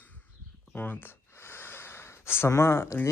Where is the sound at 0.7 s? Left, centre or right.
Left.